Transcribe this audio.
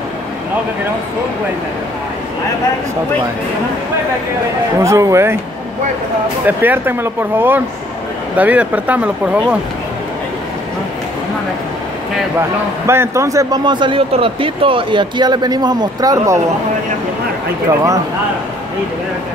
No, que queremos Subway. Un Subway. Despiértenmelo, por favor. David, despertámelo, por favor. Va, entonces vamos a salir otro ratito y aquí ya les venimos a mostrar, babo. Cabal.